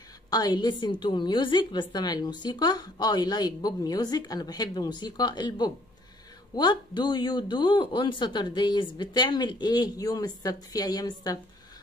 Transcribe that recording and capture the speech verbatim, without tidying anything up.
I listen to music، بستمع للموسيقى. I like pop music، أنا بحب موسيقى البوب. What do you do on Saturdays؟ بتعمل إيه يوم السبت، في أيام السبت؟